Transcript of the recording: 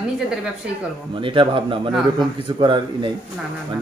নিজেদের ব্যবসায়ী করব। মানে এটা ভাবনা, মানে এরকম কিছু করার ই নাই। না না।